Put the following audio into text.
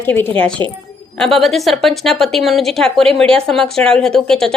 વીટી રહ્યા છે. આ બાબતે સરપંચના પતિ મનુજી ઠાકોરે મીડિયા સમક્ષ જણાવ્યું હતું કે ચચા.